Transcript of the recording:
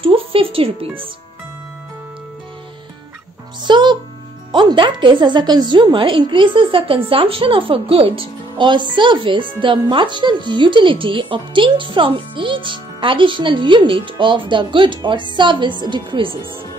to 50 rupees. So on that case, as a consumer increases the consumption of a good or service, the marginal utility obtained from each additional unit of the good or service decreases.